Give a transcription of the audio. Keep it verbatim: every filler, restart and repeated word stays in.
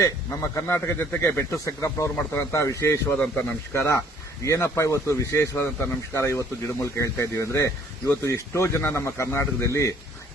ನಮ್ಮ ಕರ್ನಾಟಕ ಜೊತೆಗೆ ಬೆಟ್ಟು ಶಂಕರಪ್ಪನವ್ರು ಮಾಡ್ತಾರಂತ ವಿಶೇಷವಾದಂತ ನಮಸ್ಕಾರ. ಏನಪ್ಪ ಇವತ್ತು ವಿಶೇಷವಾದಂತ ನಮಸ್ಕಾರ ಇವತ್ತು ಗಿಡಮೂಲಿಕೆ ಹೇಳ್ತಾ ಇದೀವಿ ಅಂದ್ರೆ, ಇವತ್ತು ಎಷ್ಟೋ ಜನ ನಮ್ಮ ಕರ್ನಾಟಕದಲ್ಲಿ.